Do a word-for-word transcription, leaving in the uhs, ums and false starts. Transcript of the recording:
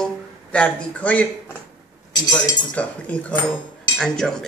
در دیگ‌های دیوار کوتاه این کار رو انجام بدید.